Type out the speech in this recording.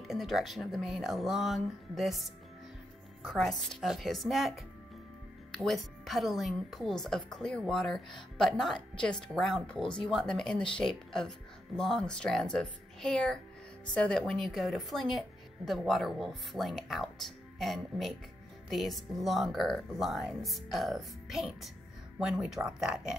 In the direction of the mane along this crest of his neck with puddling pools of clear water, but not just round pools. You want them in the shape of long strands of hair so that when you go to fling it, the water will fling out and make these longer lines of paint when we drop that in.